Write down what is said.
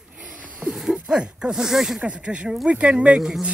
Hey, concentration, concentration. We can make it.